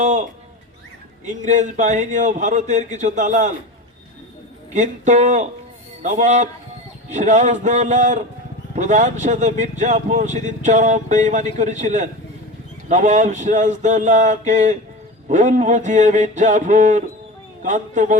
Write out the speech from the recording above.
ইংরেজ বাহিনী ও ভারতের কিছু দালাল, কিন্তু নবাব সিরাজদৌল্লার প্রধান সাথে মীরজাফর সেদিন চরম বেইমানি করেছিলেন। নবাব সিরাজদৌল্লাহকে ভুল বুঝিয়ে মীরজাফর কান্ত।